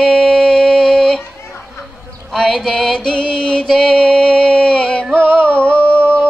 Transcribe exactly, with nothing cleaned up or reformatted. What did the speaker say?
Ai de di de mo.